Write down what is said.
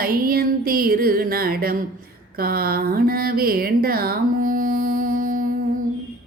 ஐயன் திருநடம் காண வேண்டாமோ?